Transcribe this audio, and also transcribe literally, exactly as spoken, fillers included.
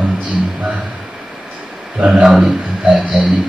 จริงว่า ตัวเราเนี่ยคือกายใจนี้